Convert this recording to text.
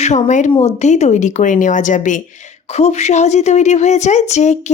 সময়ের মধ্যেই তৈরি করে নেওয়া যাবে। খুব সহজে তৈরি হয়ে যায়, যে।